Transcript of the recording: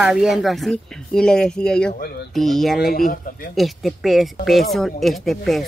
Viendo así y le decía yo, tía, le dije, este peso.